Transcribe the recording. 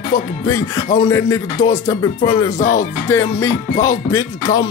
Fucking be on that nigga doorstep in front of his all damn meat. Boss bitch, call me.